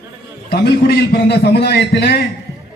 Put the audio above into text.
தமிழ் குடியில் பிறந்த சமுதாயத்திலே.